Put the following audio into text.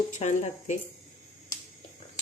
खूप छान लागते.